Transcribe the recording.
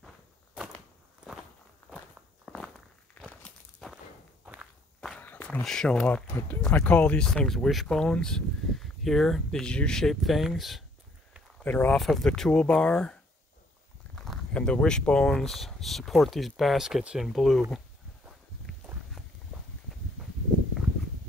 I don't know if it'll show up, but I call these things wishbones here, these U-shaped things that are off of the toolbar. And the wishbones support these baskets in blue.